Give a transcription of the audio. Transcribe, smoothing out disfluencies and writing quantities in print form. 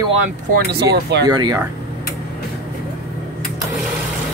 While I'm pouring the solar flare. You already are.